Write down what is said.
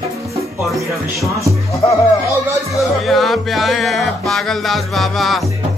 और मेरा विश्वास है। यहाँ पे आए हैं पागल दास बाबा।